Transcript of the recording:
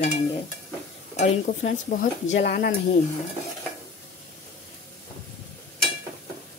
रहेंगे। और इनको फ्रेंड्स बहुत जलाना नहीं है।